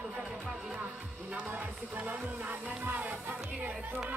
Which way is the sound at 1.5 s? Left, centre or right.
Right.